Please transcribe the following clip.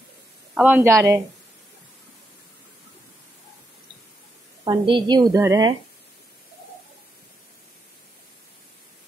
अब हम जा रहे हैं। पंडित जी उधर है।